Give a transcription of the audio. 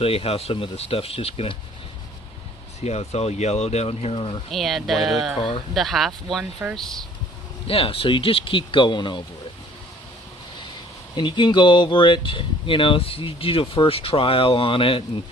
Show you how some of the stuff's just gonna, see how it's all yellow down here on our white of the car? The half one first. Yeah, so you just keep going over it. And you can go over it, you know, you do the first trial on it and